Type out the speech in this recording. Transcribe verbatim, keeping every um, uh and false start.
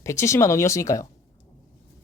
백칠십만 원이었으니까요.